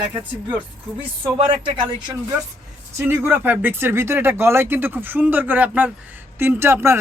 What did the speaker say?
দেখাচ্ছি ভিউয়ার্স, খুবই সোবার একটা কালেকশন ভিউয়ার্স, চিনিগুড়া ফ্যাব্রিক্সের ভিতরে। এটা গলায় কিন্তু খুব সুন্দর করে আপনার তিনটা আপনার